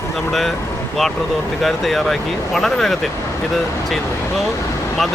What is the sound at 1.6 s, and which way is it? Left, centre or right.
Speech, centre.